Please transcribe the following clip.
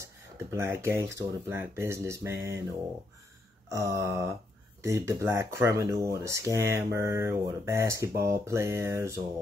The black gangster or the black businessman or the black criminal or the scammer or the basketball players or